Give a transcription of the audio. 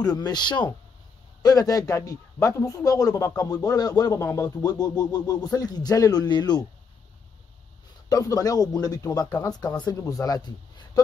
De méchant oyo bata ya Gabi. Bato mosusu bakoloba makambo, boloba makambo, bato bosali kijalelo lelo. Ntango mosusu bandaki kobunda bitumba ba 40 45, bozala te.